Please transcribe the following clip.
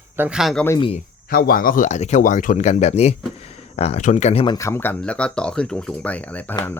ด้านข้างก็ไม่มี ถ้าวางก็คืออาจจะแค่วางชนกันแบบนี้ ชนกันให้มันค้ำกัน แล้วก็ต่อขึ้นสูงๆไปอะไรประมาณ